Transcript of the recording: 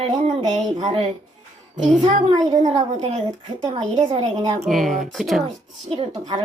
했는데 이 발을 이사하고 막 이러느라고 때문에 그때 막 이래저래 그냥 그 예, 그쵸. 치료 시기를 또 발을.